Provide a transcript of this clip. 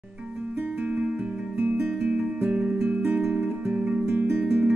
(no speech)